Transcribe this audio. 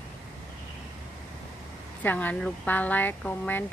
Jangan lupa like, komen,